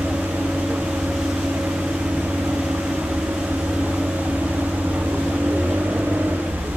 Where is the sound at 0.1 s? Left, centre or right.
Right.